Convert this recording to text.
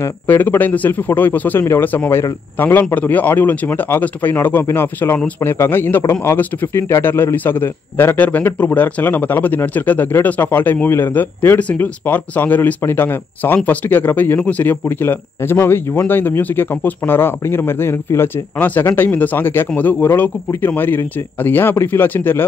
இப்போ எடுக்கப்பட்ட இந்த செல்ஃபி போட்டோ இப்போ சோஷியல் மீடியாவில் செம்ம வைரல். தங்கலான் படத்துடைய audio launch event August 5 நடக்கும் அப்படின்னு அஃபிஷியலாக அனௌன்ஸ் பண்ணியிருக்காங்க. இந்த படம் ஆகஸ்ட் 15 தியேட்டர்ல ரிலீஸ் ஆகுது. டைரக்டர் வெங்கட் பிரபு டைரக்ஷன்ல நம்ம தளபதி நடிச்சிருக்க the greatest of all time மூவில இருந்து third single spark சாங்கை ரிலீஸ் பண்ணிட்டாங்க. சாங் ஃபர்ஸ்ட் கேட்கறப்ப எனக்கும் சரியா பிடிக்கல. நிஜமாவே யுவன் தான் இந்த மியூசிக்கை கம்போஸ் பண்ணாரா அப்படிங்கிற மாதிரி தான் எனக்கு ஃபீல் ஆச்சு. ஆனா செகண்ட் டைம் இந்த சாங்கை கேட்கும்போது ஓரளவுக்கு பிடிக்கிற மாதிரி இருந்துச்சு. அது ஏன் அப்படி ஃபீல் ஆச்சுன்னு தெரியல.